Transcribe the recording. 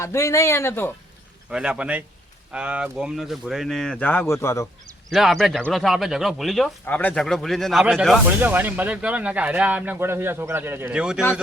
ખાધુંય નહીં એને તો. એટલે આપણને આ ગોમનો છે ભુરાઈને જા ગોતવા તો. એટલે આપણે ઝઘડો છે, આપણે ઝઘડો ભૂલી જાઓ. આપણે ઝઘડો ભૂલી જઈને આપણે આપણે ઝઘડો ભૂલી જાઓ, આની મદદ કરો ને કે અરે એમને ગોળા થઈ જાય છોકરા ચડે ચડે. જેવું તેવું.